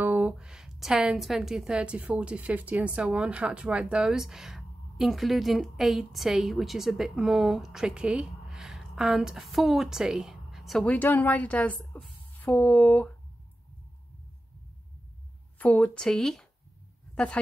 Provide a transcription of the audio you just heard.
10, 20, 30, 40, 50 and so on, how to write those, including 80, which is a bit more tricky, and 40. So we don't write it as 4, 40. That's how